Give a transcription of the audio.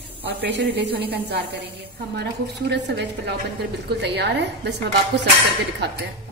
और pressure release होने का इंतजार करेंगे। हमारा खूबसूरत सा वेज पुलाव बनकर बिल्कुल तैयार है। बस हम अब आपको सर्व करके दिखाते हैं।